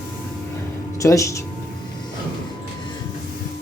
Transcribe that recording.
Cześć.